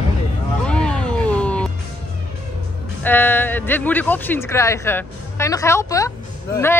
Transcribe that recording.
Oeh. Dit moet ik op zien te krijgen. Ga je nog helpen? Nee.